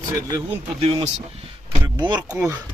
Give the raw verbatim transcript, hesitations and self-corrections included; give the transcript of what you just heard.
Цей двигун, подивимось приборку.